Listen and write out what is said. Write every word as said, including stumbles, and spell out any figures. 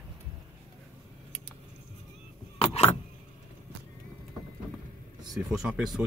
Se fosse uma pessoa